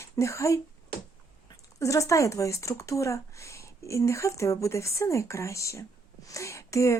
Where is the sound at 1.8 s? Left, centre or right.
Left.